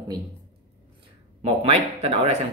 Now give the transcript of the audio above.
1000. 1 mét ta đổi ra sang.